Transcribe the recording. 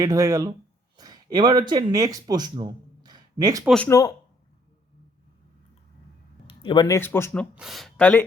হয়ে গেল। এবার হচ্ছে নেক্সট প্রশ্ন, নেক্সট প্রশ্ন, এবার নেক্সট প্রশ্ন। তাহলে।